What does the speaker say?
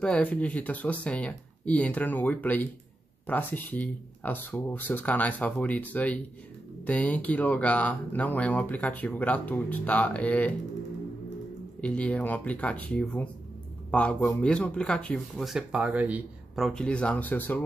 CPF, digita sua senha e entra no Oi Play para assistir os seus canais favoritos aí. Tem que logar, não é um aplicativo gratuito, tá? Ele é um aplicativo pago, é o mesmo aplicativo que você paga aí para utilizar no seu celular.